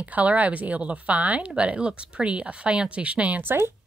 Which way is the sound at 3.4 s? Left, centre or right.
Right.